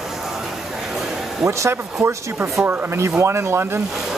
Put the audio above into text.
Which type of course do you prefer? I mean, you've won in London.